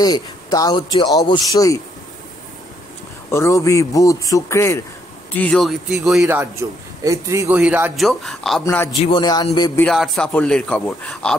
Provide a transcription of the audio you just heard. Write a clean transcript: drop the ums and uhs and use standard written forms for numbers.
তা হচ্ছে অবশ্যই রবি, বুধ, শুক্রের ত্রিগ্রহী রাজযোগ। এই ত্রিগ্রহী রাজযোগ আপনার জীবনে আনবে বিরাট সাফল্যের খবর।